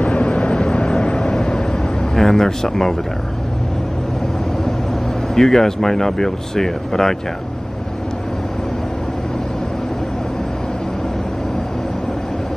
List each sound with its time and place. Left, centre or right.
0.0 s vehicle: left
2.1 s speech: centre
5.3 s speech: centre